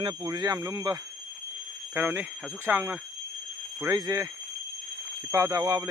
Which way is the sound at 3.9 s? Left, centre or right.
Right.